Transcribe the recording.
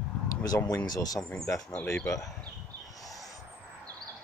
It was on wings or something, definitely, but.